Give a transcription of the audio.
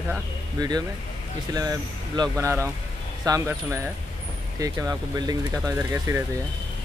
था वीडियो में, इसलिए मैं ब्लॉग बना रहा हूँ। शाम का समय है, ठीक है। मैं आपको बिल्डिंग दिखाता हूँ इधर कैसी रहती है।